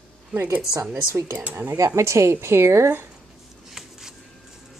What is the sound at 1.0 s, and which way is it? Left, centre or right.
Speech, right.